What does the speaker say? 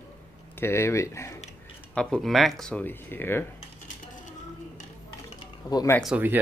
Okay, wait. I'll put Max over here.